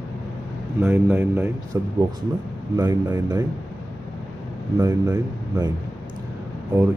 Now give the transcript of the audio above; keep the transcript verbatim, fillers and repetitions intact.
Nine nine nine, सभी box में nine nine nine nine nine nine. और।